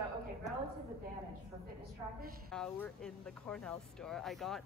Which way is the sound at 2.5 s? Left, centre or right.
Centre.